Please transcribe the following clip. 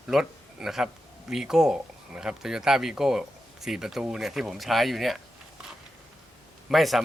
รถนะครับวีโก้นะครับโตโยต้าวีโก้4ประตูเนี่ยที่ผมใช้อยู่เนี่ย ไม่สา